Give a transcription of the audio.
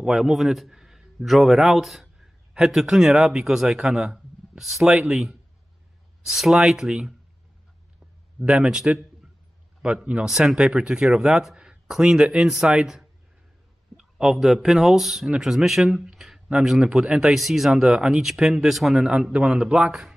While moving it, drove it out. Had to clean it up because I kind of slightly damaged it, but you know, sandpaper took care of that. Clean the inside of the pinholes in the transmission. Now I'm just going to put antiseize on each pin, this one and the one on the black.